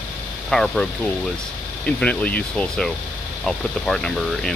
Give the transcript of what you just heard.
Power probe tool was infinitely useful, so I'll put the part number in